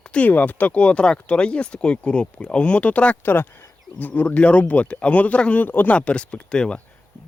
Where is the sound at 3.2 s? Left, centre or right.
Left; by 6.8 s centre.